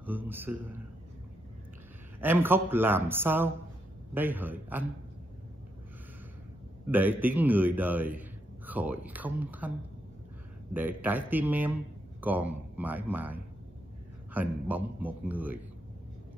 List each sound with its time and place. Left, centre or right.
0.0 s a man's voice: centre
2.1 s a man's voice: centre
6.9 s a man's voice: centre